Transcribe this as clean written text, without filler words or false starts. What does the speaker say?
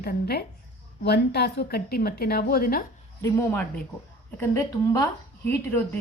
ಅಂತಂದರೆ 1 ತಾಸು ಕಟ್ಟಿ ಮತ್ತೆ ನಾವು ಅದನ್ನು ರಿಮೂವ್ ಮಾಡಬೇಕು. ಯಾಕಂದರೆ ತುಂಬ ಹೀಟ್ ಇರೋದ್ರಿಂದ.